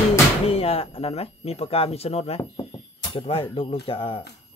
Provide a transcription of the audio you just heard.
มีอันนั้นไหม มีปากกา มีโฉนดไหม จดไว้ ลูกจะ